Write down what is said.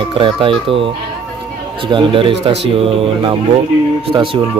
Kereta itu jika Anda dari stasiun Nambo, stasiun